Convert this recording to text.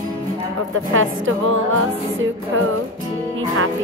Of the festival of Sukkot. Happy.